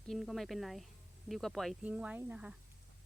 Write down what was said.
กินก็ไม่เป็นไร ดีกว่าปล่อยทิ้งไว้นะคะ